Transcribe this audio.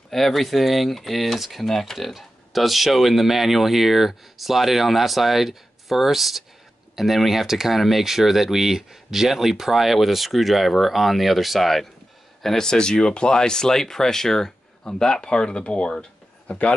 Everything is connected. Does show in the manual here, slide it on that side first, and then we have to kind of make sure that we gently pry it with a screwdriver on the other side. And it says you apply slight pressure on that part of the board. I've got